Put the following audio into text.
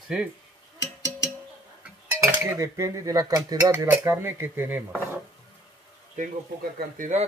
Sí, porque depende de la cantidad de la carne que tenemos. Tengo poca cantidad.